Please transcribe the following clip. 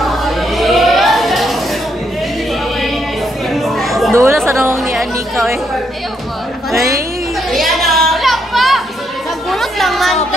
Dula sa nahong ni Anika eh. Ay. Wala pa! Nagbunot lang man.